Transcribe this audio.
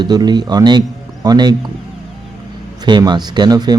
অনেক অনেক ফেমাস। কেন ফেমাস?